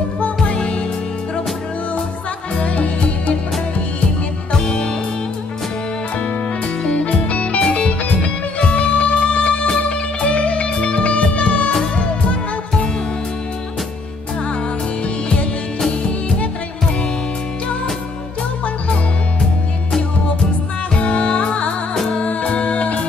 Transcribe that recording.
ធ្វើអ្វីគ្រប់រូបសត្វដីមានប្តីមានទុក្ខ ម្យ៉ាងទីតែបាននៅពុំការងារគឺជាត្រីមុខចង់ជួបឲ្យពុំហ៊ានជួបស្នេហា។